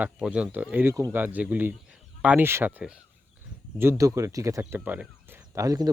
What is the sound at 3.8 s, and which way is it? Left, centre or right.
Speech, right.